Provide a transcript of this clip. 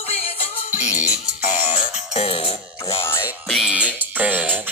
E R O Y B O.